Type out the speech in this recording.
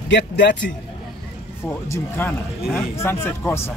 Get dirty for Gymkhana, Sunset Corsa.